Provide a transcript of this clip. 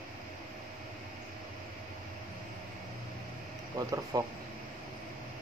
Water fog.